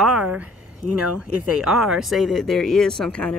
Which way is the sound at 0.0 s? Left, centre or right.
Centre.